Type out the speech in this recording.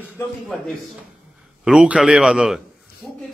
Don't kick like this. Ruka lijeva dole. Who kicks?